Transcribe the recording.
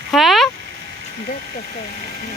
হ্যাঁ। দেখতেছে।